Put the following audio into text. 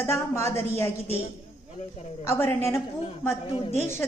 ಸದಾ ಮಾದರಿಯಾಗಿದೆ. ಅವರ ನೆನಪು ಮತ್ತು ದೇಶದ.